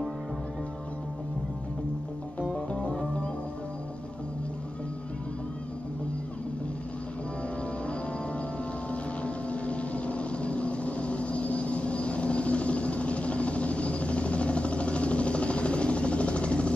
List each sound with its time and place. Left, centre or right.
2.5 s music: left
9.2 s vehicle: left